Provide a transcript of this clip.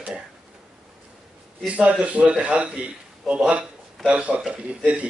हैं। इस बार जो सूरत हाल थी वो बहुत तल्ख और तकलीफदेह थी।